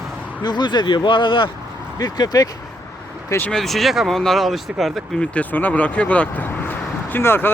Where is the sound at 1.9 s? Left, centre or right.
Left.